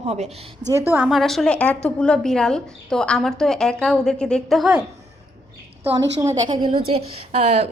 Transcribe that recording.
হবে। যেহেতু আমার আসলে এতগুলো বিড়াল, তো আমার তো একা ওদেরকে দেখতে হয়। তো অনেক সময় দেখা গেল যে।